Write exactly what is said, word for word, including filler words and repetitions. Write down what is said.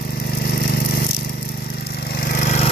(no speech)